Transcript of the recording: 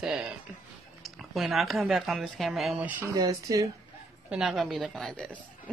When I come back on this camera and when she does too, we're not gonna be looking like this.